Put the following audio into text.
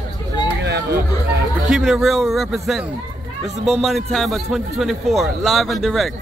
We're keeping it real, we're representing. This is Bomani Tyehimba 2024, live and direct.